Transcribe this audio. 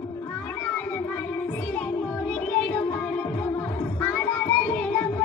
ஆடாத மனசிலே முறுக்கிடும் மருத்துவம் ஆடாத.